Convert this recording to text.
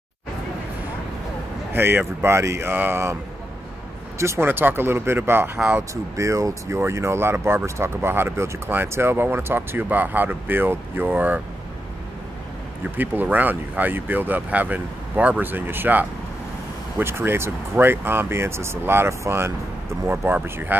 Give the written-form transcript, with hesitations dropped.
Hey everybody, just want to talk a little bit about how to build your, you know, a lot of barbers talk about how to build your clientele, but I want to talk to you about how to build your people around you, how you build up having barbers in your shop, which creates a great ambience. It's a lot of fun the more barbers you have.